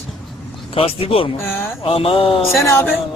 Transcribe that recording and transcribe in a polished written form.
Kars Digor mu? He. Ama. Sen abi?